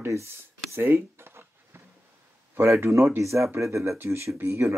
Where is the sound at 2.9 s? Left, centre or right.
Right.